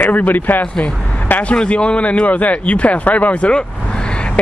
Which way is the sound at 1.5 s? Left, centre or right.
Left.